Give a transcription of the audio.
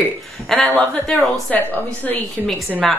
And I love that they're all sets. Obviously you can mix and match.